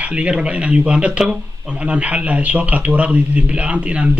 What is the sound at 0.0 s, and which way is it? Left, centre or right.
Speech, centre.